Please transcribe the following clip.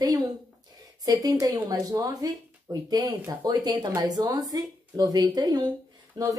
71. 71 mais 9, 80. 80 mais 11, 91.